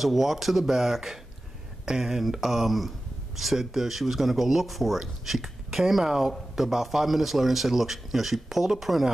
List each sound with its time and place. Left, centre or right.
0.0 s speech: centre